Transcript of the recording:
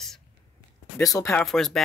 Bissell Powerforce